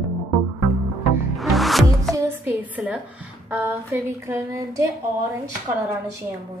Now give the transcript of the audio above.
Leave ചെയ്ത സ്പേസിൽ ഫെവിക്രിലിന്റെ orange കളറാണ് ചെയ്യാൻ പോകുന്നത്.